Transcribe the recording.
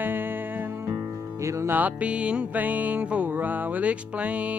It'll not be in vain, for I will explain.